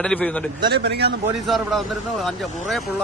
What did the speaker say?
Identify ചെയ്യുന്നുണ്ട്. ഇന്നലെ മെനങ്ങാന്ന് പോലീസുകാർ ഇവിടെ വന്നിരുന്നു. കുറേ പിള്ളേർ.